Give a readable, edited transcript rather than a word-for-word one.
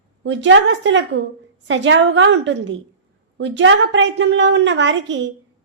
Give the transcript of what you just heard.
ఉద్యోగస్తులకు సజావుగా ఉంటుంది. ఉద్యోగ ప్రయత్నంలో ఉన్న వారికి